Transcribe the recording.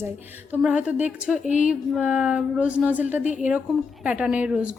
যায়। তোমরা হয়তো দেখছো এই রোজ নজেলটা দিয়ে এরকম প্যাটার্নের রোজ।